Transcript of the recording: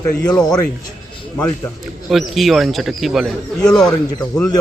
এটা yellow orange মালটা। ওই কি অরেঞ্জ, ওটা কি বলে? ইয়েলো অরেঞ্জ, যেটা হলদে।